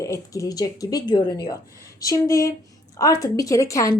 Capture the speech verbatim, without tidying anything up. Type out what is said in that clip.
Etkileyecek gibi görünüyor. Şimdi artık bir kere kendi